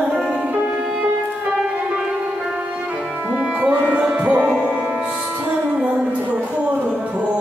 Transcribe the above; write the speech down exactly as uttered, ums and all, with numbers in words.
Un corpo sta in un altro corpo.